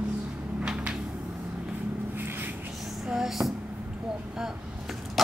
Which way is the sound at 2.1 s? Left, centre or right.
Right.